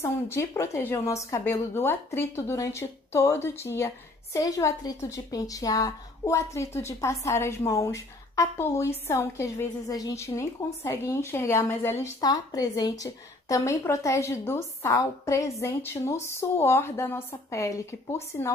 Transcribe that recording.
De proteger o nosso cabelo do atrito durante todo o dia, seja o atrito de pentear, o atrito de passar as mãos, a poluição que às vezes a gente nem consegue enxergar, mas ela está presente. Também protege do sal presente no suor da nossa pele, que por sinal